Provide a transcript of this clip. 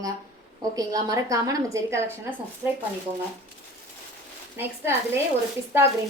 ஓகேங்களா? மறக்காமல் நம்ம ஜெரி கலெக்ஷனை சப்ஸ்கிரைப் பண்ணிக்கோங்க. நெக்ஸ்ட் அதிலே ஒரு பிஸ்தா கிரீன்.